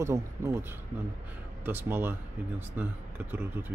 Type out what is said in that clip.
Ну вот, наверное, та смола единственная, которую тут